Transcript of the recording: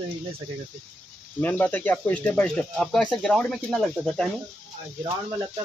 नहीं सकेगा फिर। मेन बात है कि आपको step by step, आपका ऐसे ग्राउंड में कितना लगता था टाइमिंग? ग्राउंड में लगता।